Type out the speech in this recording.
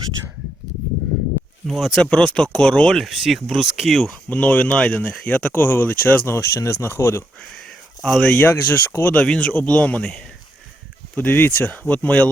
Ну, а це просто король всіх брусків, мною найдених. Я такого величезного ще не знаходив. Але як же шкода, він ж обломаний. Подивіться, от моя.